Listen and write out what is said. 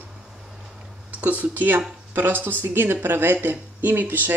Вкусотия. Просто си ги направете и ми пишете.